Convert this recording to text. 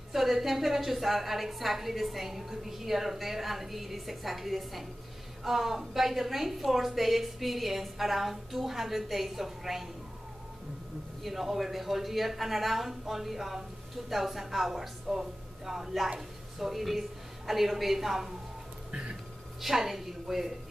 So the temperatures are exactly the same. You could be here or there, and it is exactly the same. By the rainforest, they experience around 200 days of rain, you know, over the whole year, and around only 2,000 hours of light. So it is a little bit challenging weather.